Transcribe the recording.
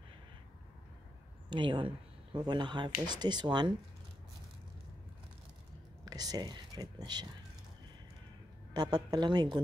Ngayon, we're gonna harvest this one. Kasi red na siya. Dapat pala may